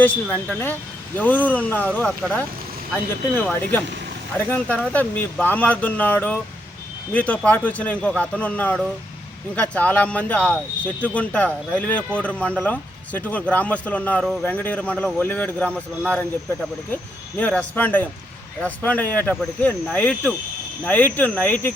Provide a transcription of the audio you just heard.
చేసిన వెంటనే ఎవరు ఉన్నారు అక్కడ అని చెప్పి మేము అడిగాం. అడిగిన తర్వాత మీ బామార్దు ఉన్నాడు, మీతో పాటు వచ్చిన ఇంకొక అతను ఉన్నాడు, ఇంకా చాలామంది ఆ శెట్టిగుంట రైల్వే కోడూరు మండలం శెట్టిగుంట గ్రామస్తులు ఉన్నారు, వెంకటగిరి మండలం ఒల్లివేడు గ్రామస్తులు ఉన్నారని చెప్పేటప్పటికి మేము రెస్పాండ్ అయ్యాం. రెస్పాండ్ అయ్యేటప్పటికి నైట్.